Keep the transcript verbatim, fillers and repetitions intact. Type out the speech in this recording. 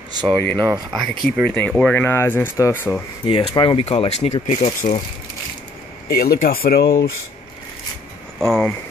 So, you know, I can keep everything organized and stuff. So, yeah, it's probably gonna be called like sneaker pickup. So, yeah, look out for those. Um,